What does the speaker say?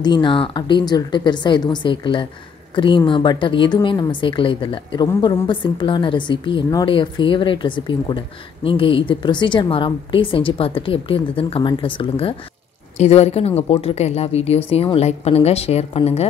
புதினா அப்படின்னு சொல்லிட்டு பெருசாக எதுவும் சேர்க்கல. க்ரீமு, பட்டர் எதுவுமே நம்ம சேர்க்கல இதில். ரொம்ப ரொம்ப சிம்பிளான ரெசிபி, என்னுடைய ஃபேவரேட் ரெசிபியும் கூட. நீங்கள் இது ப்ரொசீஜர் மாறாமல் அப்படியே செஞ்சு பார்த்துட்டு எப்படி இருந்ததுன்னு கமெண்ட்டில் சொல்லுங்கள். இது வரைக்கும் நாங்கள் போட்டிருக்க எல்லா வீடியோஸையும் லைக் பண்ணுங்கள், ஷேர் பண்ணுங்கள்.